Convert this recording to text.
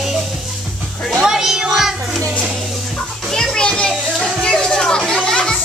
What do you want from me? Here, Brandon. Here's your.